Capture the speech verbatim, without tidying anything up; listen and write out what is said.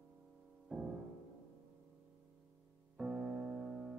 (no speech)